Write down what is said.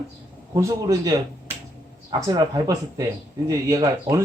고속으로 이제 악셀을 밟았을 때 이제 얘가 어느